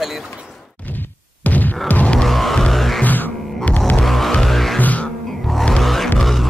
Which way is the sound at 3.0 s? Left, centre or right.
Left.